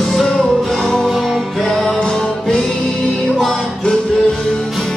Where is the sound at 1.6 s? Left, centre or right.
Centre.